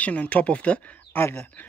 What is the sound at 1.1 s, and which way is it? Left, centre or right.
Speech, left.